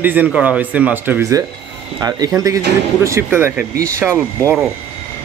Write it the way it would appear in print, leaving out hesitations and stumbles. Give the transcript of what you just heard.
Design করা হয়েছে মাস্টারপিসে। আর এখান থেকে যদি পুরো শিপটা দেখায়, বিশাল বড়।